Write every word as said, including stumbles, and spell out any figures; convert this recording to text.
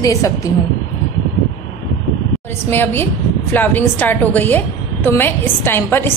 दे सकती हूँ। और इसमें अब ये फ्लावरिंग स्टार्ट हो गई है, तो मैं इस टाइम पर इस